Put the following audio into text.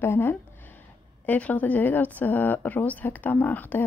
Banane. Et في الغدا ديالي درت الروز هكذا مع خضيره.